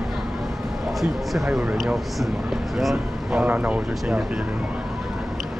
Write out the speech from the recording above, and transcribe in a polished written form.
是还有人要试吗？是不是？好，那我就先给别人。